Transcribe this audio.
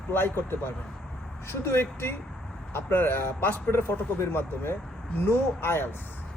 Apply করতে পারবেন শুধু একটি আপনার পাসপোর্টের ফটোকপির মাধ্যমে, নো আইএলটিএস।